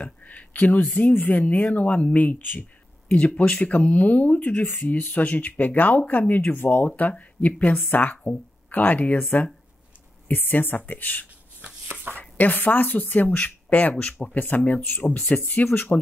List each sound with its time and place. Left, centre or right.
0.0 s speech: left
1.6 s speech: left
7.0 s speech: left
11.9 s a sound: right
12.2 s speech: left
15.0 s speech: left